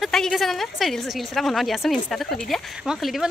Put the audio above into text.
তাই কি কৈছে জানে? ৰিলচ এটা বনাওঁ দিয়াচোন, ইনষ্টাটো খুলি দিয়া। মই খুলি দিব।